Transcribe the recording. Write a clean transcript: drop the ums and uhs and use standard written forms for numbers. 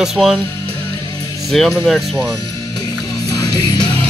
This one. See you on the next one.